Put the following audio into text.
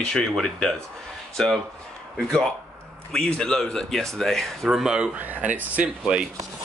Me show you what it does. So we used it loads yesterday, the remote, and it's simply